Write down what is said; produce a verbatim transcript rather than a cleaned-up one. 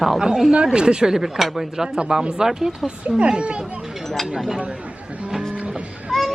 Aldım. İşte şöyle bir karbonhidrat tabağımız var. Afiyet olsun.